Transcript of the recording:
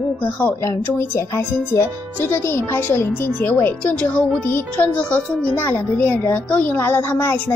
误会后，两人终于解开心结。随着电影拍摄临近结尾，郑执和吴迪、川子和苏妮娜两对恋人都迎来了他们爱情的。